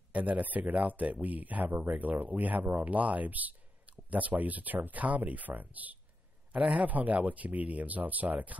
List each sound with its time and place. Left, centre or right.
0.1 s speech: right